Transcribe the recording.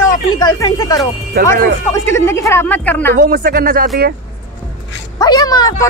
अपनी गर्लफ्रेंड से करो और उसको उसकी जिंदगी खराब मत करना। तो वो मुझसे करना चाहती है। भैया माफ करो।